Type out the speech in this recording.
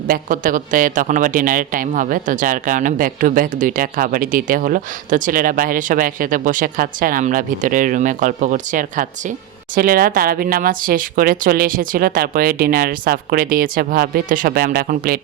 Back করতে করতে তখন আবার ডিনারের টাইম হবে, তো যার কারণে back to back দুইটা খাবারই দিতে হলো। তো ছেলেরা বাইরে সবাই একসাথে বসে খাচ্ছে আর আমরা ভিতরের রুমে গল্প করছি আর খাচ্ছি। ছেলেরা তারাবির নামাজ শেষ করে চলে এসেছিলো, তারপরে ডিনার সার্ভ করে দিয়েছে ভাবি। তো সবাই আমরা এখন প্লেটে।